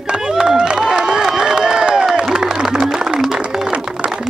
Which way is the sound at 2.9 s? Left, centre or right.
Right.